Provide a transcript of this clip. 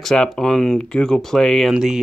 app on Google Play and the